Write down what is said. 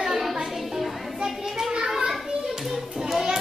Se escribe.